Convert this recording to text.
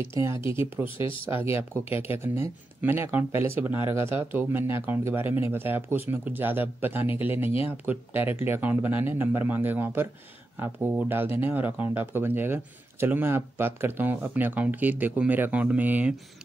देखते हैं आगे की प्रोसेस, आगे आपको क्या क्या करना है। मैंने अकाउंट पहले से बना रखा था तो मैंने अकाउंट के बारे में नहीं बताया आपको, उसमें कुछ ज़्यादा बताने के लिए नहीं है। आपको डायरेक्टली अकाउंट बनाना है, नंबर मांगेगा वहाँ पर, आपको वो डाल देना है और अकाउंट आपका बन जाएगा। चलो मैं आप बात करता हूँ अपने अकाउंट की। देखो मेरे अकाउंट में